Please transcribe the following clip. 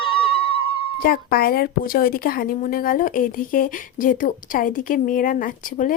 যাক, পায়েল আর পূজা ওইদিকে হানিমুনে গেল, এইদিকে যেহেতু চারিদিকে মেয়েরা নাচছে বলে।